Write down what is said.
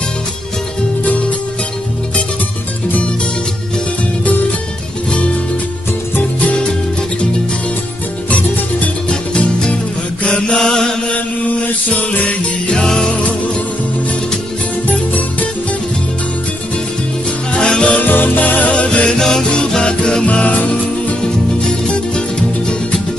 Vakanananu e solegi au. A loloma vei noqu vakamau.